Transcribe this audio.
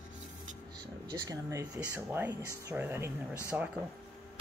So we're just going to move this away, just throw that in the recycle.